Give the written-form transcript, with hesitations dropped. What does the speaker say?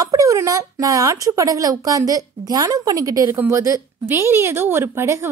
அப்படி ஒரு நாள் நான் ஆற்று படகுல உட்கார்ந்து தியானம் பண்ணிக்கிட்டு இருக்கும்போது வேறு ஏதோ ஒரு படகு